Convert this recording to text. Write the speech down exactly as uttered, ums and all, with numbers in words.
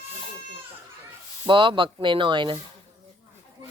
บ่บักน้อยๆนะ